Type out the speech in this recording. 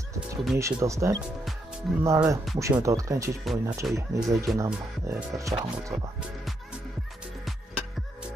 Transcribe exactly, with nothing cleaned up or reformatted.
Trudniejszy dostęp, no ale musimy to odkręcić, bo inaczej nie zejdzie nam tarcza hamulcowa.